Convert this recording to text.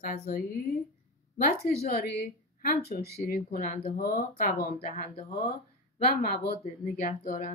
غذایی و تجاری همچون شیرین کننده ها، قوام دهنده ها و مواد نگهدارنده.